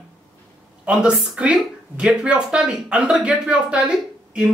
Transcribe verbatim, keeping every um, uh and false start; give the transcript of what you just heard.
On the screen, Gateway of Tally. Under Gateway of Tally,